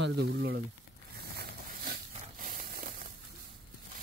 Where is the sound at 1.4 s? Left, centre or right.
Right.